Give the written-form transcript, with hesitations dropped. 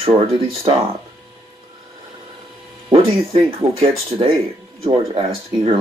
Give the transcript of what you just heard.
Shore did he stop. "What do you think we'll catch today?" George asked eagerly.